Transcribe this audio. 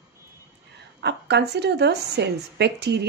अब consider the cells, bacteria.